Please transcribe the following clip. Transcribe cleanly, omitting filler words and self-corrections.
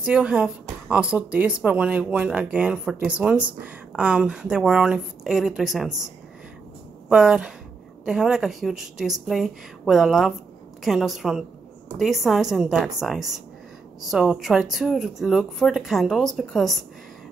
Still have also this, but when I went again for these ones, they were only 83 cents. But they have like a huge display with a lot of candles from this size and that size. So try to look for the candles because